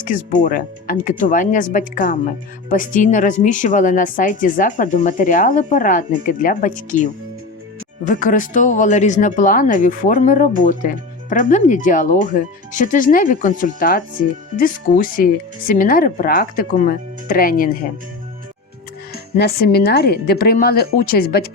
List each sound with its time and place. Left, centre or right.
0.0 s speech: left
19.4 s speech: left